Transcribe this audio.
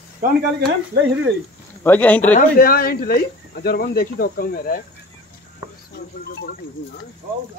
कहाँ निकाली के हम? ले, हेरी ले। हो गया, हिंट रे। आराम से, हाँ, हिंट ले। जब हम देखी तो कम मेरा है।